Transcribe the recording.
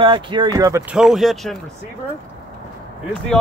Back here you have a tow hitch and receiver. It is the